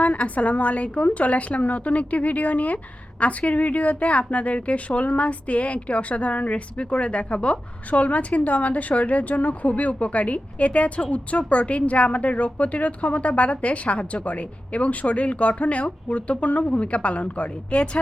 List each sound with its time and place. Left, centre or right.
0.0 s a woman's voice: left